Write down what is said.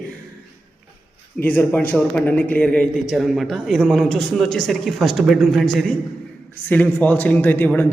Geyser point, shower point అన్ని క్లియర్గా అయితే ఇచ్చారనమాట. ఇది మనం చూస్తుంది వచ్చేసరికి first bedroom friends. ఇది సీలింగ్ ఫాల్ సీలింగ్తో అయితే ఇవ్వడం.